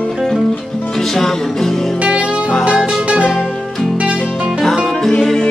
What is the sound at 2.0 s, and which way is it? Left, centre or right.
Music, right.